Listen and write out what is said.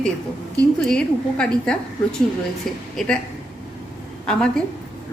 তেতো, কিন্তু এর উপকারিতা প্রচুর রয়েছে। এটা আমাদের।